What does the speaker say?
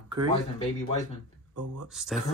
Curry? Wiseman, baby, Wiseman. Oh, what? Steph.